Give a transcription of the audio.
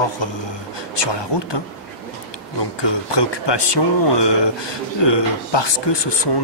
Sur la route, hein. Donc préoccupation parce que ce sont